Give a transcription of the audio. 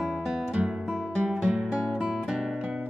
(no speech)